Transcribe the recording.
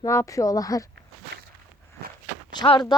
Ne yapıyorlar? Çarda.